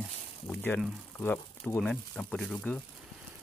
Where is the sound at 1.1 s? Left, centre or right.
Left.